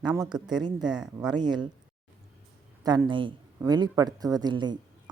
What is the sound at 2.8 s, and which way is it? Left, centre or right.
Speech, centre.